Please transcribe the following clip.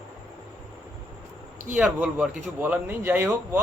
কি আর বলবো, আর কিছু বলার নেই। যাই হোক।